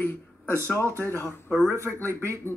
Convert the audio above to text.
Assaulted, horrifically beaten.